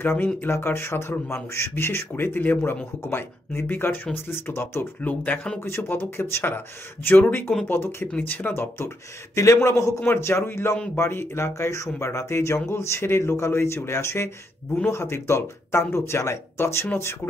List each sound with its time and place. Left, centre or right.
0.0 s speech: left
5.0 s speech: left
5.7 s speech: left